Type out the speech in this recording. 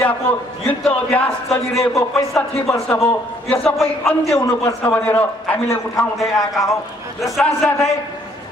युद्ध अभ्यास चलिरहेको 65 वर्ष भयो, यो सबै अन्त्य हुनुपर्छ भनेर हामीले उठाउँदै आएका हौँ। र साथसाथै।